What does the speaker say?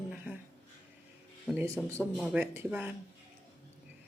นะคะ วันนี้ส้มๆมาแวะที่บ้าน